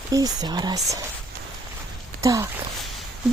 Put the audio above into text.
І зараз. Так.